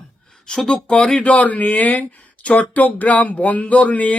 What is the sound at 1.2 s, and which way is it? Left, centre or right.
Speech, left.